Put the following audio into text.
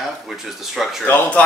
Which is the structure. Don't talk.